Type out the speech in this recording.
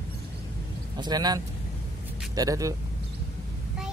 Mas Renan, dadah dulu.